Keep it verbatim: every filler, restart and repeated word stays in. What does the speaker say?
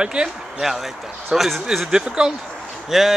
Like it? Yeah, I like that. So is it is it difficult? Yeah.